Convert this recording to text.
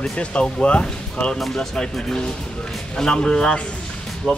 Di sini setahu gua kalau 16 kali 7, 16.